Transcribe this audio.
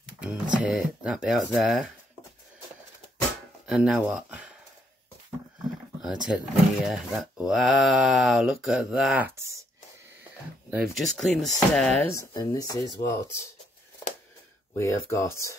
And take that bit out there. And now what? I take the, that, wow, look at that. They've just cleaned the stairs, and this is what we have got.